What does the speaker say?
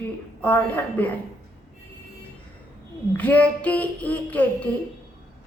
Order मिळाली. JTEKT.